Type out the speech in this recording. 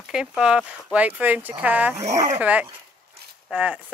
Looking for, wait for him to cast. Correct. That's